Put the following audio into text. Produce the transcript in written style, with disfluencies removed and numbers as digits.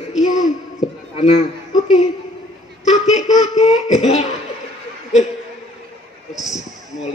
Iya. Sebelah sana. Oke. Kakek-kakek.